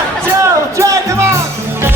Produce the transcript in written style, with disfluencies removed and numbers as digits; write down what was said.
2, 3, come on!